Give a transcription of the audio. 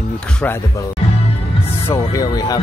Incredible. So here we have